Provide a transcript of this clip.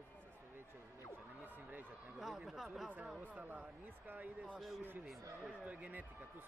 Sve veća i veća, ne mislim vređat, nego vidim da curica je ostala niska, a ide sve u širinu. To je genetika, tu.